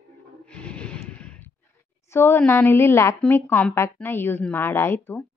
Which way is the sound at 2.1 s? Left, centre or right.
Left.